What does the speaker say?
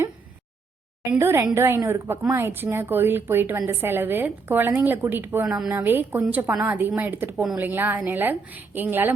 2,500க்கு பக்கமாக ஆயிடுச்சுங்க கோவிலுக்கு போயிட்டு வந்த செலவு. குழந்தைங்களை கூட்டிகிட்டு போனோம்னாவே கொஞ்சம் பணம் அதிகமாக எடுத்துகிட்டு போகணும் இல்லைங்களா? அதனால எங்களால்